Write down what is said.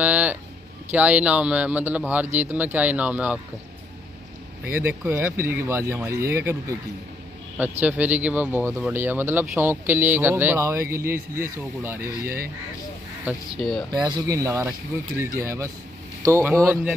क्या इनाम है, मतलब हार जीत में क्या इनाम है आपके? भैया देखो है फ्री की बाजी हमारी 1-1 रुपए की। अच्छा, फ्री की बात बहुत बढ़िया, मतलब शौक के लिए ही कर रहे हैं, बढ़ावे के लिए, इसलिए शौक उड़ा रहे भैया। अच्छा, पैसों की नहीं लगा रखी कोई, फ्री की है बस। तो मनोरंजन।